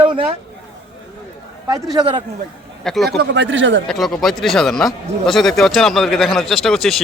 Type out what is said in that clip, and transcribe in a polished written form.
না, 35,000 রাখবো ভাই। 1,35,000। 1,35,000 না? দর্শক দেখতে পাচ্ছেন, আপনাদেরকে দেখানোর চেষ্টা করছি।